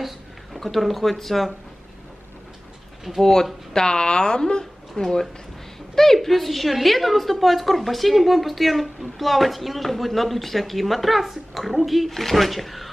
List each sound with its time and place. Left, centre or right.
0.6 s a woman's voice: centre
3.1 s speech: centre
3.7 s speech: left
6.1 s a woman's voice: centre